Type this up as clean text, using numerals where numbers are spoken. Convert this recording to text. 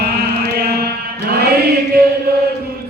नाही केलं.